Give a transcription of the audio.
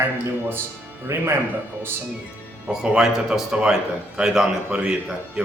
Kindly words. Remember also me. Поховайте та вставайте, кайдани порвіте, і.